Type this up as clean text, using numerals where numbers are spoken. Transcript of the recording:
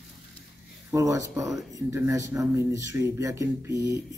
Full Gospel International Ministry biakinnpi.